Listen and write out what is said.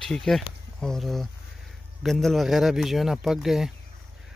ठीक है। और गंदल वगैरह भी जो है ना पक गए।